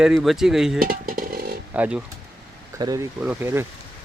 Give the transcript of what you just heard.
કેરી બચી ગઈ છે. આ જો ખરેરી કોલો ફેરે.